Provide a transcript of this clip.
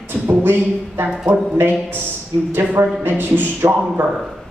To believe that what makes you different makes you stronger.